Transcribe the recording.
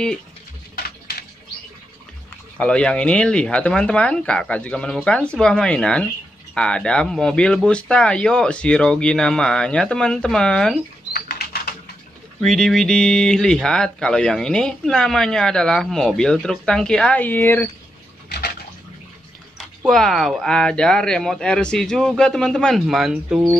Kalau yang ini lihat teman-teman, kakak juga menemukan sebuah mainan. Ada mobil bus Tayo Shirogi namanya teman-teman. Widih widih, lihat kalau yang ini namanya adalah mobil truk tangki air. Wow, ada remote RC juga teman-teman. Mantul.